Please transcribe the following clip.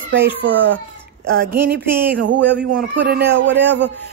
Space for guinea pigs and whoever you want to put in there or whatever.